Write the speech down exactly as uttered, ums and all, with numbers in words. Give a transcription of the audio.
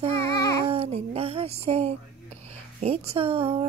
Son, and I said, it's all